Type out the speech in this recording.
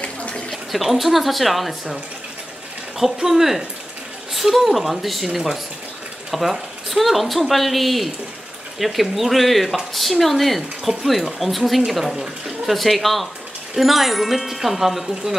제가 엄청난 사실을 알아냈어요. 거품을 수동으로 만들 수 있는 거였어요. 봐봐요. 손을 엄청 빨리 이렇게 물을 막 치면은 거품이 엄청 생기더라고요. 그래서 제가 은하의 로맨틱한 밤을 꿈꾸며.